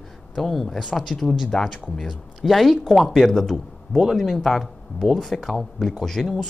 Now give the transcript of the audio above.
Então é só a título didático mesmo. E aí, com a perda do bolo alimentar, bolo fecal, glicogênio